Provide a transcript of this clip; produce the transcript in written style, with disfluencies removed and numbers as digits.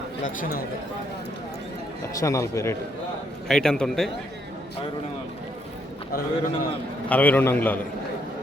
1,40,000. 1,40,000 rate. Height ఎంత ఉంటాయి? 62 అంగుళాలు.